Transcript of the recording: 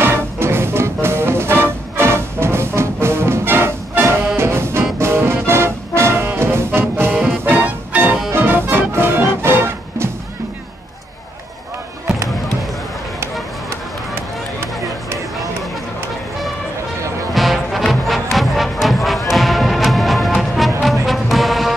(no speech)